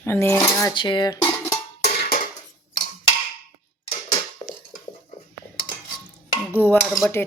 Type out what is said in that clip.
અને આ છે ગુવાર બટેટા.